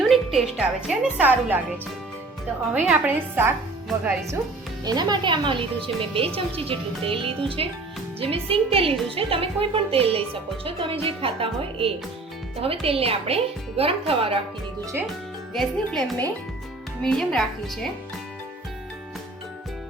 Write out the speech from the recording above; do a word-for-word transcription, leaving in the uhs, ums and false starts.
Unique test આવે છે અને સારું લાગે છે. તો હવે આપણે શાક વઘારીશું. એના માટે આમાં લીધું છે મેં બે ચમચી જેટલું તેલ લીધું છે, જે મેં સિંગ તેલ લીધું છે. તમે કોઈ પણ તેલ લઈ શકો છો, તમે જે ખાતા હોય એ. તો હવે તેલને આપણે ગરમ થવા રાખી દીધું છે. ગેસની ફ્લેમ મેં મીડિયમ રાખી છે.